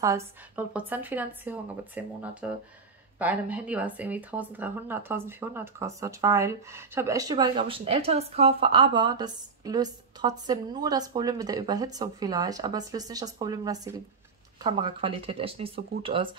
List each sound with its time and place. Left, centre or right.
0.0 s speech: centre